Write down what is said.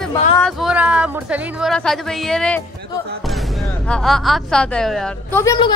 मास हो रहा, मुरसलीन हो रहा, साजिद भाई ये रहे। तो हाँ, आप साथ आए हो यार। तो अभी हम लोग।